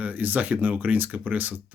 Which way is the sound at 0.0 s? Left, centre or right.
Right.